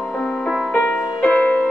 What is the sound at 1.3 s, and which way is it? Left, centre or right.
Music, centre.